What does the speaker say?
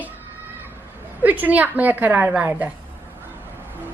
Üçünü yapmaya karar verdi.